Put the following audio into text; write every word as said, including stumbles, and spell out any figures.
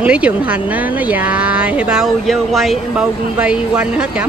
Lý Trường Thành á, nó dài hay bao quay bao vây quanh hết cả.